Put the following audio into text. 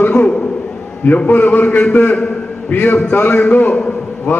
వరకు ఎవరెవరికైతే పిఎఫ్ చాలైందో.